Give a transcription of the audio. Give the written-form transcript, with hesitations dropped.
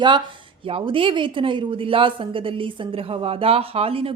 ಯಾವುದೇ ವೇತನ ಇರುವುದಿಲ್ಲ. ಸಂಘದಲ್ಲಿ ಸಂಗ್ರಹವಾದ ಹಾಲಿನ.